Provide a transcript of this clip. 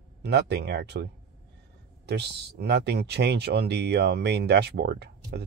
Nothing actually. There's nothing changed on the main dashboard.